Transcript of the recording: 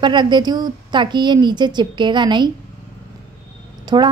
पर रख देती हूँ ताकि ये नीचे चिपकेगा नहीं। थोड़ा।